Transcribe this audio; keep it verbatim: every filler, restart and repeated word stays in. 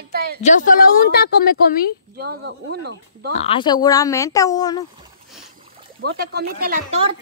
Yo solo un taco me comí. Yo do, uno, dos. Ah, seguramente uno. Vos te comiste la torta.